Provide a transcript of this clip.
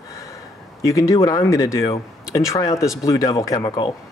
You can do what I'm going to do and try out this BlueDevil chemical.